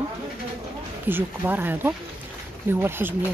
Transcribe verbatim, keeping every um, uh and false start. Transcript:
كيجيو كبار هادو اللي هو الحجم ديال.